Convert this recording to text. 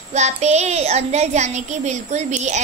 वहाँ पे अंदर जाने की बिल्कुल भी।